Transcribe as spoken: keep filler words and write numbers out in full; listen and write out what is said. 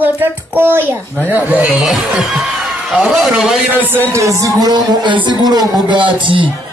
Totukooya. Naye abaana ba- abaana balina sente ezigula omu- ezigula omugaati.